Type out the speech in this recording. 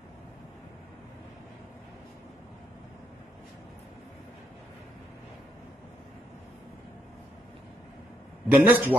The next one.